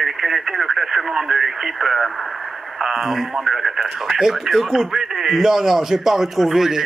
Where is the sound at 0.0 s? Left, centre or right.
Centre.